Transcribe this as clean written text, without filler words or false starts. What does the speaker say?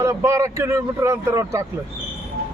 12 kilometre अंतरावर टाकलं.